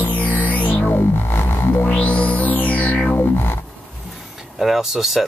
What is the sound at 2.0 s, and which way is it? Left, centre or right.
Music, left.